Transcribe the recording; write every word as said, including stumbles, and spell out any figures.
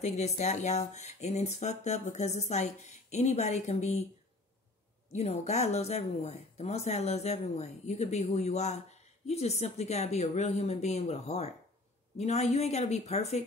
Figure this out, y'all. And it's fucked up because it's like anybody can be, you know, God loves everyone. The Most High loves everyone. You could be who you are. You just simply gotta be a real human being with a heart. You know, you ain't gotta be perfect.